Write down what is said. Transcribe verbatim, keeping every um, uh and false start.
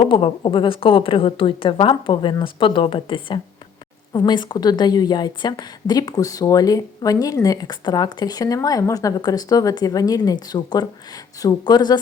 Пробував, обов'язково приготуйте, вам повинно сподобатися. В миску додаю яйця, дрібку солі, ванільний екстракт. Якщо немає, можна використовувати ванільний цукор, цукор за